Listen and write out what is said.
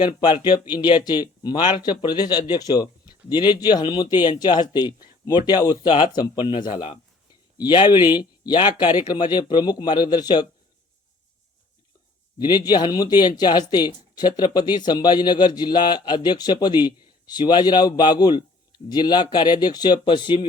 Party of इंडियाचे महाराष्ट्र प्रदेश अध्यक्ष दिनेशजी हनुमंते यांच्या हस्ते मोठ्या उत्साहात संपन्न झाला. यावेळी या कार्यक्रमाचे प्रमुख मार्गदर्शक दिनेशजी हनुमंते यांच्या हस्ते छत्रपती संभाजीनगर जिल्हा अध्यक्षपदी शिवाजीराव बागुल, जिल्हा कार्याध्यक्ष पश्चिम.